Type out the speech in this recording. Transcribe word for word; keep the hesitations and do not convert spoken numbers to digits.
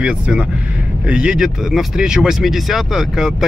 Соответственно, едет навстречу восьмидесятка.